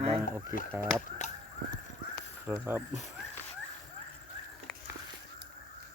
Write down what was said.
บ้างโอเคครับ ครับ